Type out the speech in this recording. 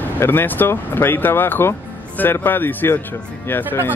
Ernesto, rayita abajo, Serpa 18. Ya está bien.